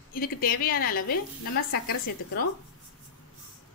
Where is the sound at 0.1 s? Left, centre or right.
Left.